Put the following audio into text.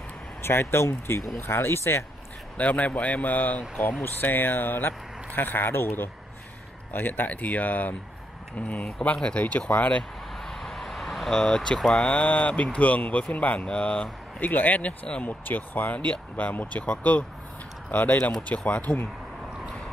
Triton thì cũng khá là ít xe. Đây, hôm nay bọn em có một xe lắp khá khá đồ rồi. Hiện tại thì các bác có thể thấy chìa khóa ở đây. Chìa khóa bình thường với phiên bản XLS nhé, sẽ là một chìa khóa điện và một chìa khóa cơ. Đây là một chìa khóa thùng.